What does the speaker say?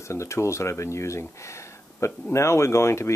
And the tools that I've been using. But now we're going to be